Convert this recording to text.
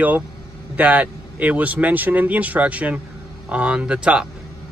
That it was mentioned in the instruction on the top.